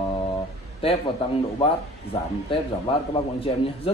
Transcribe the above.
Tép và tăng độ bát, giảm tép giảm bát các bác anh chị em nhé. Rất.